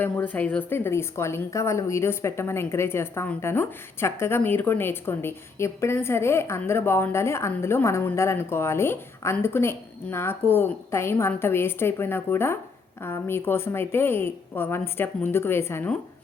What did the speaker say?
33 size వస్తే ఇంత తీసుకోవాలి. ఇంకా వాళ్ళు వీడియోస్ పెట్టమని ఎంకరేజ్ చేస్తూ ఉంటాను. చక్కగా మీరు కూడా నేర్చుకోండి. ఎప్పుడైనా సరే అందరూ బాగుండాలి, అందులో మనం ఉండాలనుకోవాలి. అందుకనే నాకు టైం అంత వేస్ట్ అయిపోయినా కూడా మీకోసం అయితే వన్ స్టెప్ ముందుకు వేశాను.